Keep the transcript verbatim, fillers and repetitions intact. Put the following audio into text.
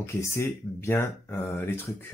Encaisser bien euh, les trucs.